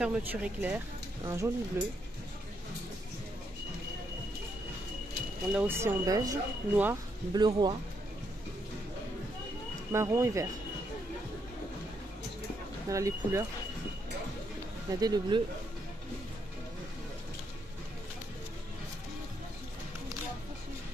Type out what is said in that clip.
Fermeture éclair, un joli bleu. On l'a aussi en beige, noir, bleu roi, marron et vert. Voilà les couleurs. Regardez le bleu.